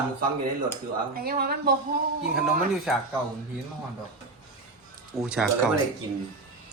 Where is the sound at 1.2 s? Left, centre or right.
Right.